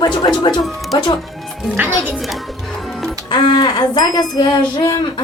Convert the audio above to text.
Бачу, бачу, бачу, бачу. А ну йдіть сюди. А зараз режим.